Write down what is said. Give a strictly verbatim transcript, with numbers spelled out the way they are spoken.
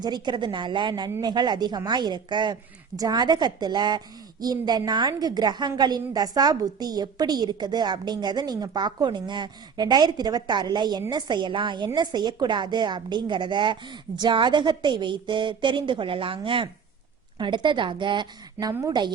சஞ்சரிக்கிறதுனால நன்மைகள் அதிகமாக இருக்கு. ஜாதகத்துல இந்த நான்கு கிரகங்களின் தசா புத்தி எப்படி இருக்குது அப்படிங்கிறத நீங்க பார்க்கணுங்க. ரெண்டாயிரத்தி இருபத்தாறுல என்ன செய்யலாம், என்ன செய்யக்கூடாது அப்படிங்கிறத ஜாதகத்தை வைத்து தெரிந்து கொள்ளலாங்க. அடுத்ததாக நம்முடைய